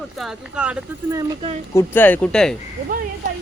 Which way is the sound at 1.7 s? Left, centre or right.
Centre.